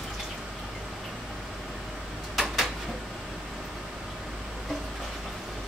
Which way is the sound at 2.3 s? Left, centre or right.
Centre.